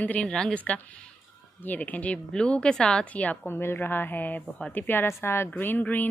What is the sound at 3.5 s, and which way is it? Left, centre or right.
Speech, left.